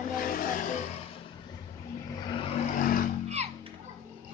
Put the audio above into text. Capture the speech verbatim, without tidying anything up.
Dari tadi.